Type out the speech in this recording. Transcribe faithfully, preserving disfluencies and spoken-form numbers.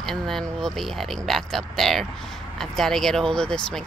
And then we'll be heading back up there. I've got to get a hold of this mechanic.